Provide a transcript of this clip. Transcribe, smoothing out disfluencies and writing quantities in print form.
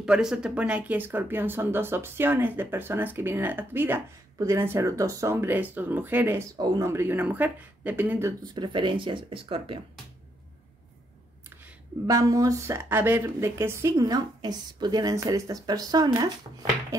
Por eso te pone aquí, Escorpión, son dos opciones de personas que vienen a tu vida. Pudieran ser dos hombres, dos mujeres o un hombre y una mujer, dependiendo de tus preferencias, Escorpión. Vamos a ver de qué signo pudieran ser estas personas.